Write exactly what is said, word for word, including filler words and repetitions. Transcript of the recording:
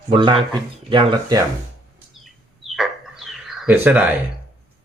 บนล่างผิดอย่างละแต้ม เป็นเสียดาย